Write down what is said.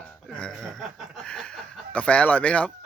กาแฟอร่อยไหมครับ